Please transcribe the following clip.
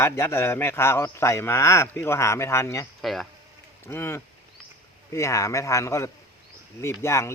ยัดอะไรแม่ค้าเขาใส่มา พี่ก็หาไม่ทันไง ใช่เหรอ พี่หาไม่ทันก็รีบย่าง